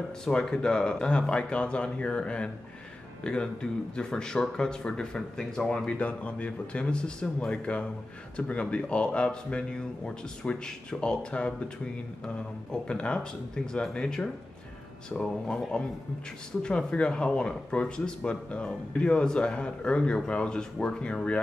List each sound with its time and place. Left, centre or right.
0.2 s speech: centre
12.8 s speech: centre